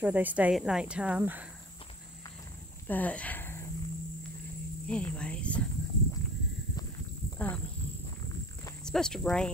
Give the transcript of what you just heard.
Where they stay at nighttime. But anyways, it's supposed to rain.